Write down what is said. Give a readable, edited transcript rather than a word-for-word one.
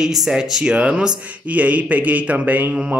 7 anos. E aí peguei também uma